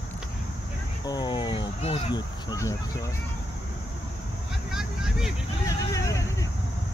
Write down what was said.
ओ बहुत ही अच्छा gap shot.